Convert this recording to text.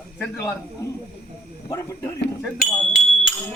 சென்று வாருங்கள். புறப்பட்டு வருகிறேன். சென்று வாருங்கள்.